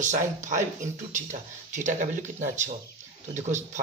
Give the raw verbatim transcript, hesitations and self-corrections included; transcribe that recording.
Sine five into theta, theta का value कितना छः, तो देखो।